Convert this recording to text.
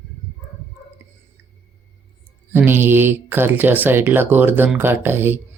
आणि हे खालच्या साईडला गोवर्धन घाट आहे.